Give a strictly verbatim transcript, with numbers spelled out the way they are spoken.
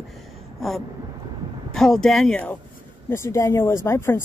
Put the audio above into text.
Uh, Paul Daniel. Mister Daniel was my principal.